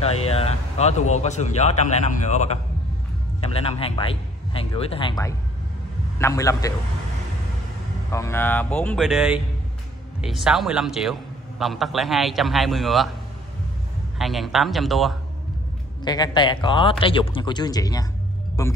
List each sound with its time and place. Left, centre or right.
0.0 s a man's voice: centre
8.1 s a man's voice: centre
14.1 s a man's voice: centre
16.0 s a man's voice: centre